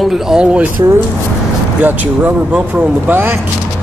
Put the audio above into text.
It all the way through. Got your rubber bumper on the back.